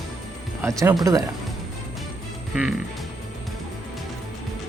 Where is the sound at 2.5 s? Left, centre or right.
Centre.